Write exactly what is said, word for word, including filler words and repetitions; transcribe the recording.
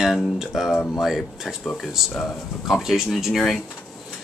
And uh, my textbook is uh, Computation Engineering.